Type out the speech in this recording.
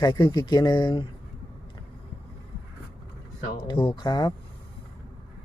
ไข่ขึ้นกี่เกียร์หนึ่ง สอง ถูกครับ